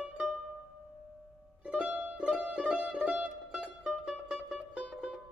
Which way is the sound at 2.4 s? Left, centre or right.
Right.